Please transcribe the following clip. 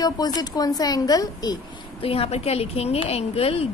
Opposite कौन सा angle? ए। तो यहाँ पर क्या लिखेंगे? एंगल।